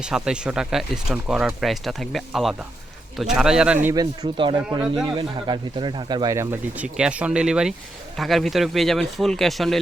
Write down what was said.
2700 টাকা, স্টোন করার প্রাইসটা থাকবে আলাদা। তো যারা যারা নেবেন দ্রুত অর্ডার করে নিয়ে নেবেন। ঢাকার ভিতরে, ঢাকার বাইরে আমরা দিচ্ছি cash on delivery. ঢাকার ভিতরে পেয়ে যাবেন full cash on.